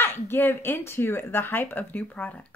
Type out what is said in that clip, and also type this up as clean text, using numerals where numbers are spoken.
Give into the hype of new products.